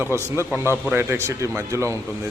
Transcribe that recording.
వస్తుంది. Kondapur hitech city మధ్యలో ఉంటుంది.